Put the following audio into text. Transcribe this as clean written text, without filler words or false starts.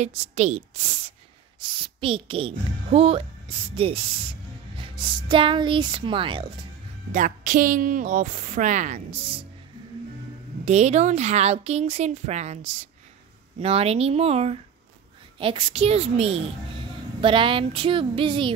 States speaking. Who is this? Stanley smiled. The King of France. They don't have kings in France. Not anymore. Excuse me, but I am too busy.